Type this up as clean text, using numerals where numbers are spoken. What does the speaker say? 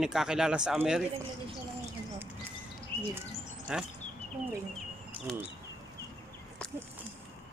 Nagkakilala sa Amerika. Naglagay siya ng ano, ring. Ha? Ng ring. Hmm.